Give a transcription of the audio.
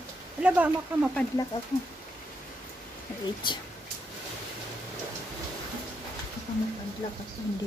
Wala ba, maka mapadlock ako. Wait. Baka mapadlock ako. Hindi.